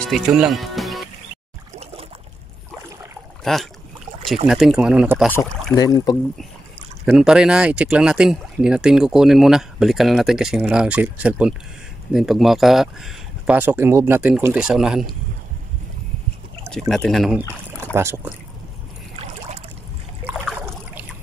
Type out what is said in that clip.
Stay tuned lang. Ha, check natin kung ano nakapasok. Then pag ganun pa rin ha, i-check lang natin. Hindi natin kukunin muna. Balikan lang natin kasi wala ang cellphone. Then pag makapasok, i-move natin konti sa unahan. Check natin anong kapasok.